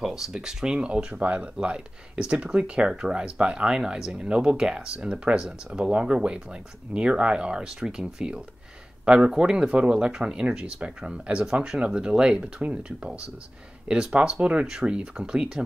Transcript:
Pulse of extreme ultraviolet light is typically characterized by ionizing a noble gas in the presence of a longer wavelength near IR streaking field. By recording the photoelectron energy spectrum as a function of the delay between the two pulses, it is possible to retrieve complete